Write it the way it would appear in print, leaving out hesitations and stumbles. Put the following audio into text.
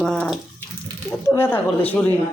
এত ব্যথা করলে শরীর।